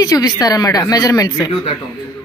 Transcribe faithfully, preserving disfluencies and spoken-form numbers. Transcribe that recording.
చూపిస్తారనమాట measurements. We do that also.